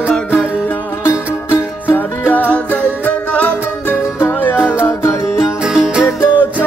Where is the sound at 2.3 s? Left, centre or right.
Left.